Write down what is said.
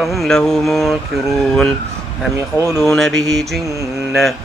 هم له منكرون. أم يقولون به جنة.